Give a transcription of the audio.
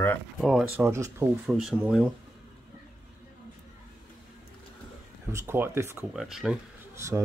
Alright, so I just pulled through some oil. It was quite difficult actually. So